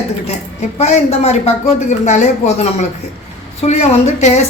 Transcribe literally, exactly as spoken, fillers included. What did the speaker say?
சேர்த்துக்கிட்டேன். இப்போ இந்த மாதிரி பக்குவத்துக்கு இருந்தாலே போதும் நம்மளுக்கு. சுழியம் வந்து டேஸ்ட்.